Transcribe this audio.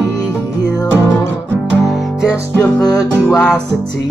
Test your virtuosity.